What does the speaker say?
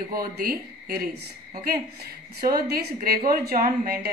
Hugo de Vries. Okay, so this Gregor John Mendel.